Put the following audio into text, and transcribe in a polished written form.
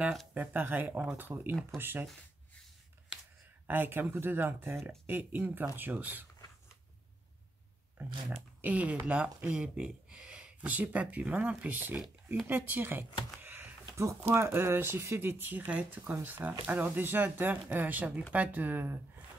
Là, ben pareil, on retrouve une pochette avec un bout de dentelle et une gorgeous. Voilà. Et là, et ben, j'ai pas pu m'en empêcher, une tirette. Pourquoi j'ai fait des tirettes comme ça? Alors déjà, d'un, j'avais pas de...